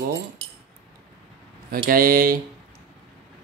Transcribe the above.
4. Rồi cây.